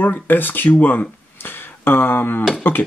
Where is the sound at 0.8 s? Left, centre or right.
Left.